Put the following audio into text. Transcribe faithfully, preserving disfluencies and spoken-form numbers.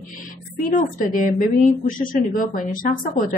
فیل افتاده، ببینید گوشش رو نگاه کنید، شخص.